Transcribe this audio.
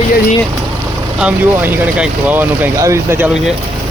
ગયા છીએ. આમ જુઓ, અહીં કણે કંઈક વાવવાનું કંઈક આવી રીતના ચાલુ છે.